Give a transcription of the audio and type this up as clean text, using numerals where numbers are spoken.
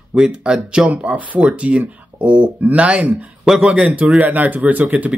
with a jump of 14.09. Welcome again to Rewrite Narrative, where it's okay to be